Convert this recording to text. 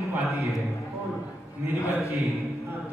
पाती है। कौन? मेरी बच्ची। हाँ।